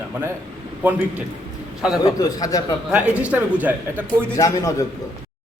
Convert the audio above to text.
মানে কনভিক্টেড, সাজাপ্রাপ্ত। ওই তো সাজাপ্রাপ্ত। হ্যাঁ, এই জিনিসটা আমি বুঝাই, একটা কইদি জামিন অযোগ্য।